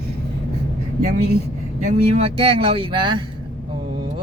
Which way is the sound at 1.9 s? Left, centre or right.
Right.